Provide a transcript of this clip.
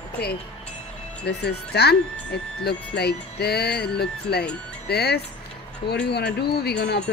Okay, this is done. It looks like this. It looks like this. So what are we gonna do? We're gonna apply.